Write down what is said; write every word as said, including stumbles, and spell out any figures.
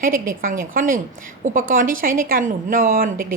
ให้เด็กๆฟังอย่างข้อ หนึ่ง อุปกรณ์ที่ใช้ในการหนุนนอนเด็ก